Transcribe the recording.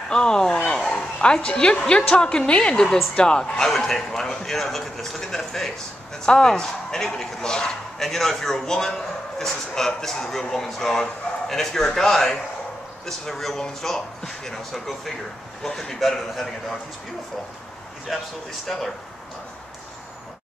Oh, you're talking me into this dog. I would take him. Look at this. Look at that face. That's a face anybody could love. And if you're a woman, this is a real woman's dog. And if you're a guy, this is a real woman's dog. So go figure. What could be better than having a dog? He's beautiful. He's absolutely stellar.